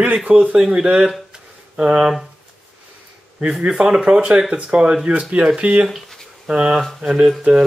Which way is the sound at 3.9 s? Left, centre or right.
Right.